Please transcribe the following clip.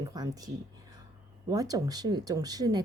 ความถี่ 我总是 总是 ใน